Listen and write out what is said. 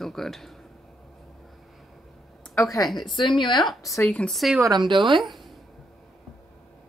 All good. Okay, let's zoom you out so you can see what I'm doing.